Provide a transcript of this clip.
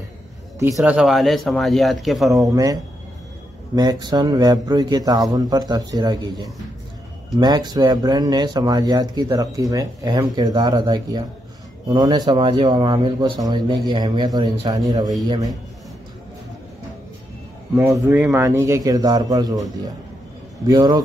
तीसरा सवाल है, समाजियात के फ़रोग़ में मैक्स वेबर के तआवुन पर तबसरा कीजिए। मैक्स वेबर ने समाजियात की तरक्की में अहम किरदार अदा किया। उन्होंने समाजी अवामिल को समझने की अहमियत और इंसानी रवैये में मौज़ूई मानी के किरदार पर जोर दिया। ब्यूरो।